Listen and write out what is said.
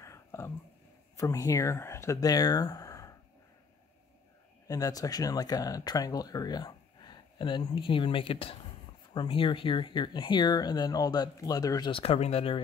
From here to there, in that section in like a triangle area. And then you can even make it from here, here, here, and here, and then all that leather is just covering that area.